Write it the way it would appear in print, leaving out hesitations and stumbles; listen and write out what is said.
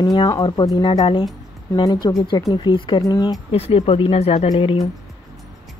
धनिया और पुदीना डालें। मैंने चूँकि चटनी फ्रीज़ करनी है इसलिए पुदीना ज़्यादा ले रही हूँ।